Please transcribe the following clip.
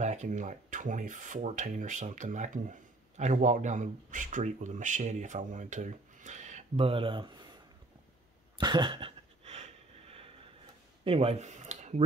Back in like 2014 or something. I can walk down the street with a machete if I wanted to. But anyway,